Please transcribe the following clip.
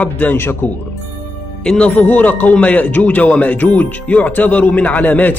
عبدا شكور. إن ظهور قوم يأجوج ومأجوج يعتبر من علامات.